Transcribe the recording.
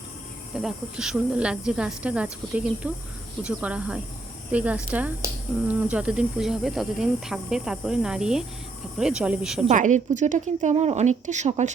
তো দেখো কি সুন্দর লাগছে গাছটা, গাছ পুঁতে কিন্তু পুজো করা হয়। তো এই গাছটা যতদিন পুজো হবে ততদিন থাকবে, তারপরে নাড়িয়ে তারপরে জলে বিসর্জন। বাইরের পুজোটা কিন্তু আমার অনেকটা সকাল।